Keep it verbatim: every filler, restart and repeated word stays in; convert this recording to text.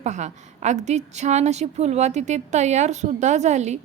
पहा, अगदी छान अशी फुलवात इथे तयारसुद्धा झाली.